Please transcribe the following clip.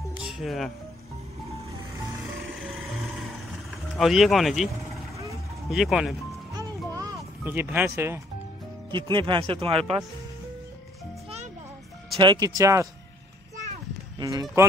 अच्छा, और ये कौन है जी? ये कौन है? ये भैंस है। कितने भैंस है तुम्हारे पास? 6 की 4। कौन?